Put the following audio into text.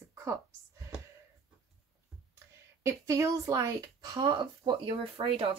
of Cups. It feels like part of what you're afraid of